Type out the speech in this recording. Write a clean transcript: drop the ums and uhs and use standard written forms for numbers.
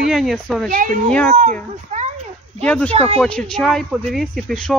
Настроєння, сонечко, ніяке. Дедушка хоче чай, подивись, і пішов.